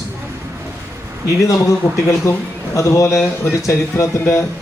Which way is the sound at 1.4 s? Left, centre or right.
Left.